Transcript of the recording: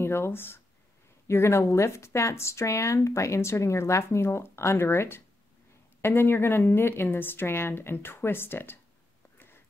Needles. You're going to lift that strand by inserting your left needle under it, and then you're going to knit in the strand and twist it.